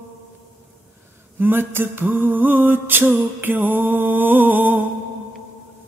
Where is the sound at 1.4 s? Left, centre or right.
Right.